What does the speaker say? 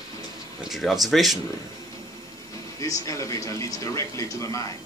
Enter the observation room. This elevator leads directly to the mine.